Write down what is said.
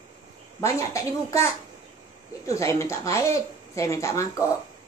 Banyak tak dibuka. Itu saya minta pahit, saya minta mangkuk.